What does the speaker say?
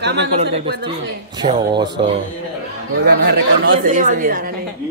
Cama no se recuerda usted. Qué oso. Oiga, no se reconoce, dice.